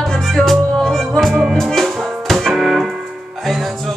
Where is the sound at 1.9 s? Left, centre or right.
Centre.